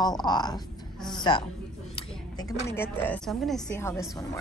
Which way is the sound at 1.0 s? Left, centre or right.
Centre.